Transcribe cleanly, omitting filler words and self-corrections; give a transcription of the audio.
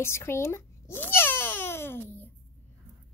Ice cream. Yay!